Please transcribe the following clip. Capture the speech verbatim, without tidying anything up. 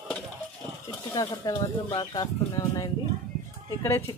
పిచ్చి కాకరకాయలు మాత్రం బాగా కాస్తూనే ఉన్నాయండి. ఇక్కడే.